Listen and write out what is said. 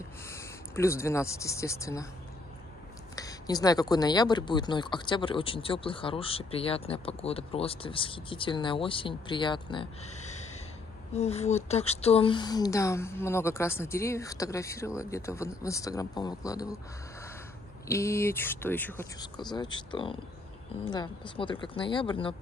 Плюс 12, естественно. Не знаю, какой ноябрь будет, но октябрь очень теплый, хороший, приятная погода. Просто восхитительная осень, приятная. Вот, так что, да, много красных деревьев фотографировала, где-то в Инстаграм, по-моему, выкладывала. И что еще хочу сказать, что, да, посмотрим, как ноябрь, но